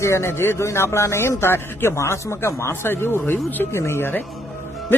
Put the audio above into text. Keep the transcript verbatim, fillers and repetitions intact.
છે અને જે જોઈને આપણાને એમ થાય કે માણસમાં કે માણસા જેવું રહ્યું છે કે નહીં યાર.